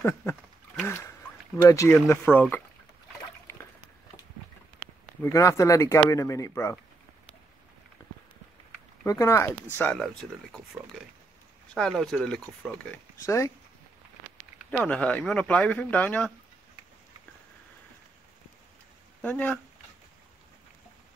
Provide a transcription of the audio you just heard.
Reggie and the frog. We're going to have to let it go in a minute, bro. We're going to say hello to the little froggy. Say hello to the little froggy. See? You don't want to hurt him. You want to play with him, don't you? Don't you?